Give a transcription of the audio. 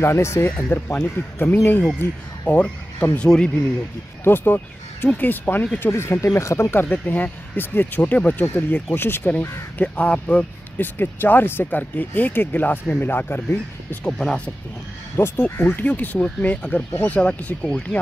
पिलाने से अंदर पानी की कमी नहीं होगी और कमज़ोरी भी नहीं होगी। दोस्तों, चूँकि इस पानी को 24 घंटे में ख़त्म कर देते हैं, इसलिए छोटे बच्चों के लिए कोशिश करें कि आप इसके 4 हिस्से करके एक एक गिलास में मिलाकर भी इसको बना सकते हैं। दोस्तों, उल्टियों की सूरत में अगर बहुत ज़्यादा किसी को उल्टियाँ